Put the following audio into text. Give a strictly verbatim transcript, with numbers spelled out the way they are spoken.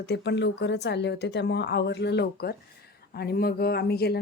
ते पण लवकरच आले होते, त्यामुळं आवरलं लवकर. आणि मग आम्ही गेल्या.